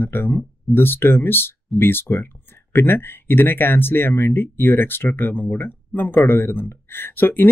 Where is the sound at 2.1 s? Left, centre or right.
Left.